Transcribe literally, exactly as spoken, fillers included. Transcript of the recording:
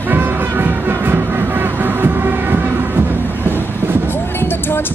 Holding the torch.